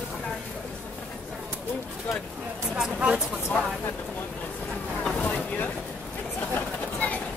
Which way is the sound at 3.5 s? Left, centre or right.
Left.